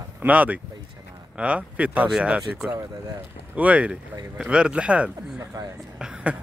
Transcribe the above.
ناضي. ها في الطبيعة، في كل ويلي بارد الحال.